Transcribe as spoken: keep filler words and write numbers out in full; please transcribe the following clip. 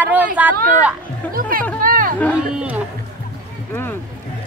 Baru satu. Look at her. Hmm. Hmm.